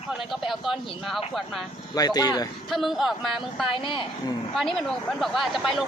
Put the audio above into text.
พอนั้นก็ไปเอาก้อนหินมาเอาขวดมา ไล่ตีเลย บอกว่าถ้ามึงออกมามึงตายแน่ อืม ตอนนี้มันบอกว่าจะไปโรง